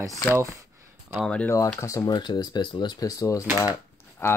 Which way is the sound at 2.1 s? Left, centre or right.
Left.